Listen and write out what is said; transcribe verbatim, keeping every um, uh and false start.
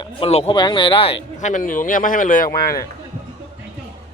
มันหลบเข้าไปข้างในได้ ให้มันอยู่ตรงเนี้ยไม่ให้มันเลยออกมาเนี่ย